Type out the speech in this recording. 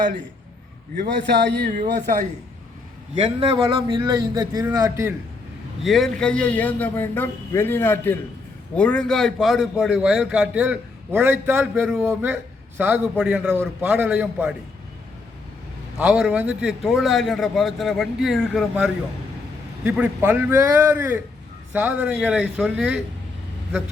விவசாயி விவசாயி என்ன வளம் இல்லை இந்த திருநாட்டில், ஏன் கையை ஏந்த வேண்டும் வெளிநாட்டில், ஒழுங்காய் பாடுபடு வயல்காட்டில், உழைத்தால் பெறுவோமே சாகுபடி என்ற ஒரு பாடலையும் பாடி அவர் வந்துட்டு தொழிலாளி என்ற படத்தில் வண்டி இழுக்கிற மாதிரியும் இப்படி பல்வேறு சாதனைகளை சொல்லி இந்த.